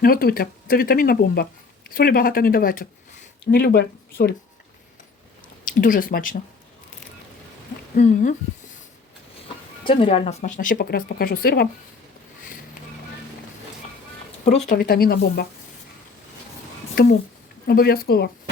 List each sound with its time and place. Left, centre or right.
0.0 s speech: left
5.7 s speech: left
7.9 s speech: left
9.8 s speech: left
14.7 s speech: left
16.9 s speech: left